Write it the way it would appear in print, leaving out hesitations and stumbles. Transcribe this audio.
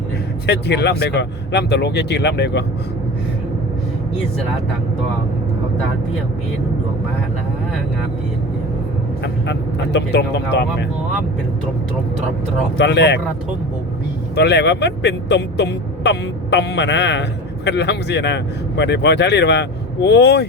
ยายจืนลำได้ก่อนลำตลกยายจืนลำได้ก่อน ยินสลาต่างตองเอาตาเพียงบินดวงมาลางามเพียน อันตมตมตมตมเนี่ย งอมเป็นตรมตรมตรมตรม ตอนแรก ระทมบ่มบี ตอนแรกว่ามันเป็นตมตมตำตำอ่ะนะมันลำเสียนะบัดนี้พอชาลีว่า โอ้ย